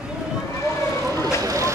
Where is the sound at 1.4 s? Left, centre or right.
Right.